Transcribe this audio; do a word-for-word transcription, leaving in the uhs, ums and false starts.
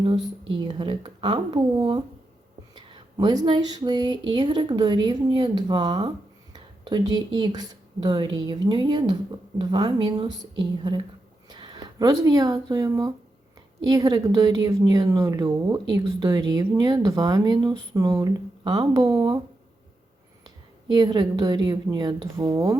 Мінус y. Або ми знайшли y дорівнює два, тоді х дорівнює два мінус y. Розв'язуємо. Y дорівнює нулю, х дорівнює два мінус нуль. Або y дорівнює два.